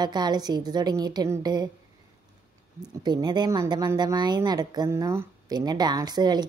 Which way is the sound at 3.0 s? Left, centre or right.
Centre.